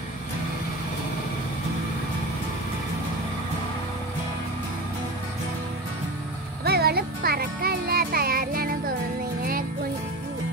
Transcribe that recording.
അപ്പൊ ഇവള് പറക്കല്ല തയ്യാറിലാണ് തോന്നുന്നത്. ഇങ്ങനെ.